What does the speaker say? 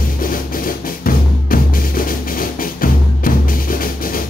(no speech)